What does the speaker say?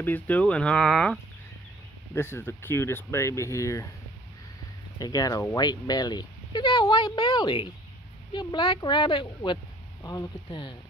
Baby's doing, huh? This is the cutest baby here. They got a white belly. You got a white belly. You're a black rabbit with, oh, look at that.